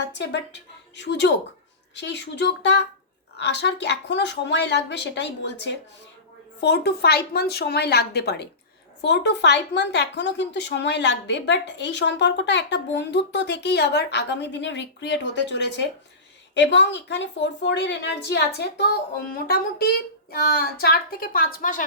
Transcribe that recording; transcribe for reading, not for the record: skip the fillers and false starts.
যাচ্ছে, বাট সুযোগ, সেই সুযোগটা আসার কি এখনও সময় লাগবে সেটাই বলছে। 4 টু 5 মান্থ সময় লাগতে পারে। 4 টু 5 মান্থ এখনও কিন্তু সময় লাগবে, বাট এই সম্পর্কটা একটা বন্ধুত্ব থেকেই আবার আগামী দিনে রিক্রিয়েট হতে চলেছে। এবং এখানে 4 4-এর এনার্জি আছে, তো মোটামুটি 4 থেকে 5 মাস।